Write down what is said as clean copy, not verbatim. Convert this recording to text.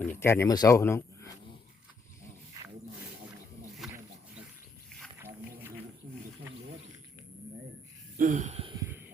บรรยากาศยามมื้อเช้าพี่น้อง